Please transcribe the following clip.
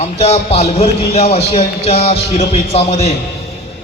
आमच्या पालघर जिल्ह्यावासियांच्या शिरपेचामध्ये.